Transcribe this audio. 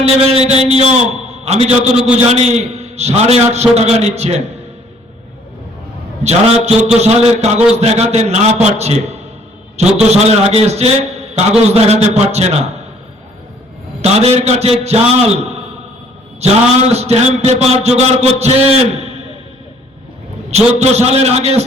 নেবেন, এটাই নিয়ম। আমি যতটুকু জানি 850 টাকা নিচ্ছেন। যারা 14 সালের কাগজ দেখাতে না পারছে, 14 সালের আগে এসছে, কাগজ দেখাতে পারছে না, তাদের কাছে জাল জাল স্ট্যাম্প পেপার জোগাড় করছেন। 14 সালের আগে।